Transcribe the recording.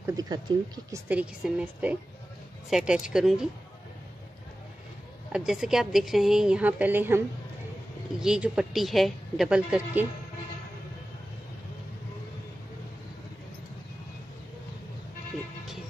आपको दिखाती हूँ कि किस तरीके से मैं इस पर इसे अटैच करूँगी। अब जैसे कि आप देख रहे हैं, यहाँ पहले हम ये जो पट्टी है डबल करके, देखिए।